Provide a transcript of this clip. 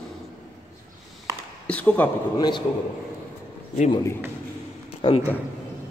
इसको कॉपी करो ना, इसको करो जी मोड़ी अंत।